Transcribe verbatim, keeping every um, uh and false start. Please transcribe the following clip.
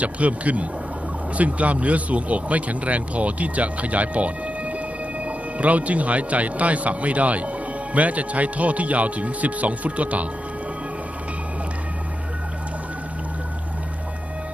จะเพิ่มขึ้น ซึ่งกล้ามเนื้อทรวงอกไม่แข็งแรงพอที่จะขยายปอด เราจึงหายใจใต้สระไม่ได้ แม้จะใช้ท่อที่ยาวถึง สิบสอง ฟุตก็ตาม